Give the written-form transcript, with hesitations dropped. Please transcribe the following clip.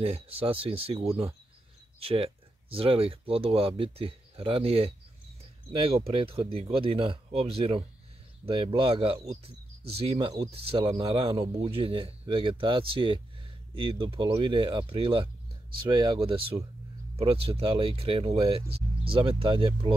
Sasvim sigurno će zrelih plodova biti ranije nego prethodnih godina, obzirom da je blaga zima uticala na rano buđenje vegetacije i do polovine aprila sve jagode su procvjetale i krenule zametanje plodova.